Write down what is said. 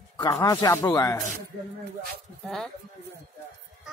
कहाँ से आप लोग आए हैं? हाँ?